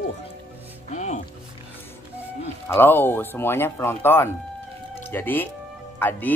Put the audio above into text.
Halo semuanya penonton. Jadi Adi.